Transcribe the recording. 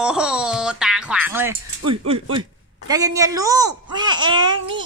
โห ตาขวางเลย อุ้ยอุ้ยอุ้ยใจเย็นๆลูก แม่เองนี่